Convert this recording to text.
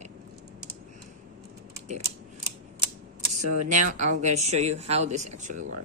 There. So now I'm gonna show you how this actually works.